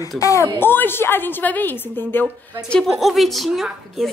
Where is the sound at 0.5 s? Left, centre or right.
Left.